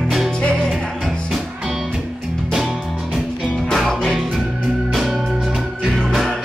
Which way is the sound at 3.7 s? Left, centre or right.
Centre.